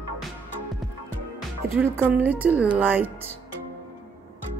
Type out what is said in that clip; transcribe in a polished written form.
It will come little light.